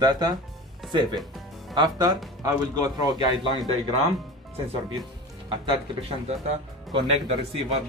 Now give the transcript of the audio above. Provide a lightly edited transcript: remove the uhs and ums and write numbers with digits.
Data, save it. After, I will go through guideline diagram, sensor bit, attach the patient data, connect the receiver.